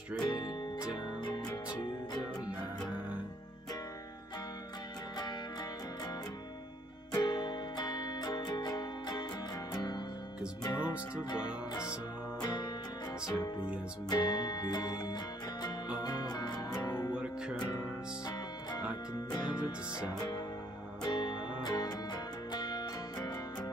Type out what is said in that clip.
Straight down to the mat. 'Cause most of us are as happy as we wanna be. Oh, what a curse, I can never decide.